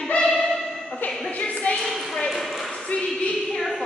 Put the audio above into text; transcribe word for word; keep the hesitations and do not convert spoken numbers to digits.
Break. Okay, but you're saying break. Sweetie, be careful.